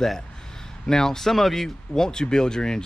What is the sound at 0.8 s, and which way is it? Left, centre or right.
Speech, centre.